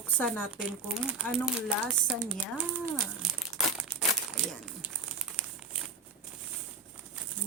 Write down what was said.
Buksan natin kung anong lasa niya. Ayan.